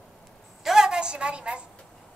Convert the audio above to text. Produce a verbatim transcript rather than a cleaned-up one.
ドアが閉まります。